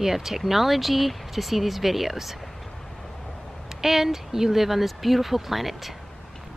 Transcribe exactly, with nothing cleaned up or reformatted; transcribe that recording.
You have technology to see these videos. And you live on this beautiful planet.